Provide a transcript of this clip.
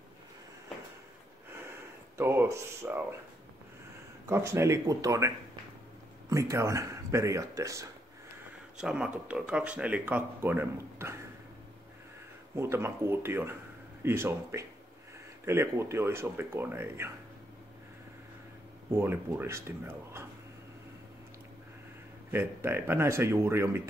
Tuossa on 246, mikä on periaatteessa sama kuin tuo 242, mutta muutaman kuution isompi. 4 kuutio isompi kone ja puolipuristimella. Että eipä näissä juuri ole mitään.